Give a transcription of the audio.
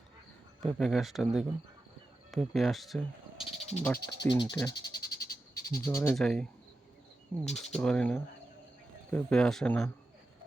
পেঁপে গাছটা দেখুন, পেঁপে আসছে, বাট তিনটে জ্বরে যাই বুঝতে পারি না, পেঁপে আসে না।